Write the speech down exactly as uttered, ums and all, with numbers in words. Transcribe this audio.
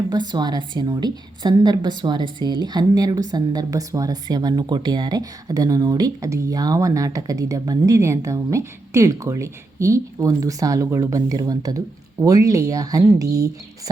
ಸಂದರ್ಭ ಸ್ವಾರಸ್ಯ ನೋಡಿ. ಸಂದರ್ಭ ಸ್ವಾರಸ್ಯದಲ್ಲಿ ಹನ್ನೆರಡು ಸಂದರ್ಭ ಸ್ವಾರಸ್ಯವನ್ನು ಕೊಟ್ಟಿದ್ದಾರೆ. ಅದನ್ನು ನೋಡಿ, ಅದು ಯಾವ ನಾಟಕದಿಂದ ಬಂದಿದೆ ಅಂತ ಒಮ್ಮೆ ತಿಳ್ಕೊಳ್ಳಿ. ಈ ಒಂದು ಸಾಲುಗಳು ಬಂದಿರುವಂಥದ್ದು: ಒಳ್ಳೆಯ ಹಂದಿ.